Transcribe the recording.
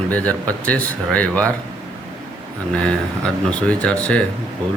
2025, રવિવાર, અને આજનો સુવિચાર છે, ભૂલ.